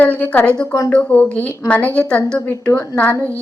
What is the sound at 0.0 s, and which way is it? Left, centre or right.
A woman's voice, left.